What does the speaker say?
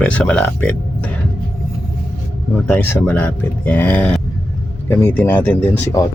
Sa malapit. Muna tayo sa malapit. Yan. Gamitin natin din si auto.